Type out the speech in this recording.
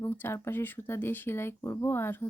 এবং চারপাশে সুতা দিয়ে সেলাই করব। আর।